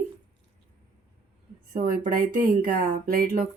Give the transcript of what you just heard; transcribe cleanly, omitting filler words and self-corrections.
So ఇప్పుడైతే ఇంకా ప్లేట్లోకి.